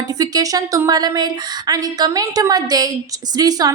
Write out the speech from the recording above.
Notification तुम्हाला मिळेल आणि कमेंटमध्ये श्री स्वामी.